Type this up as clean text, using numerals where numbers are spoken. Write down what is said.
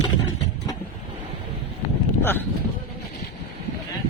Ah.